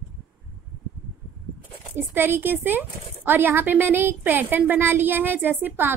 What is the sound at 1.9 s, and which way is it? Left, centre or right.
Speech, right.